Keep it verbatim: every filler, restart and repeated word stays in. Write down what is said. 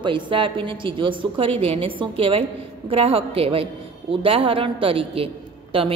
પૈસા આપીને ચીજવસ્તુ ખરીદે એને શું કહેવાય? ગ્રાહક કહેવાય. ઉદાહરણ તરીકે તમે.